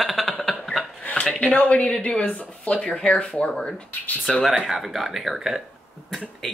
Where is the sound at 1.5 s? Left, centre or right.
Left.